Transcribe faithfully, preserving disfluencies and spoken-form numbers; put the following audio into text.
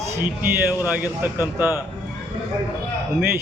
C P A ಅವರಾಗಿರ್ತಕ್ಕಂಥ Umesh.